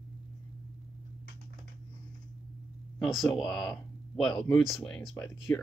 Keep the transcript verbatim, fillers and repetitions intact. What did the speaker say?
Also, uh, Wild Mood Swings by The Cure.